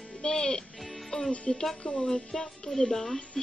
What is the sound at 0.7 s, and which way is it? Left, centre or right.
Music, centre.